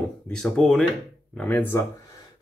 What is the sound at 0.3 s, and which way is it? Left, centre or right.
Speech, centre.